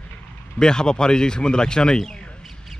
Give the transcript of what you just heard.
बे हाबाफारिजों सोमोन्दो लाखिनानै।